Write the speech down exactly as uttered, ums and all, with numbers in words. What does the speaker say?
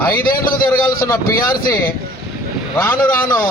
ఐదేండ్లకు జరగాల్సిన పిఆర్సీ రాను రాను.